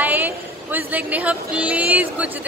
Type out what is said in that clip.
I was like, Neha, please कुछ।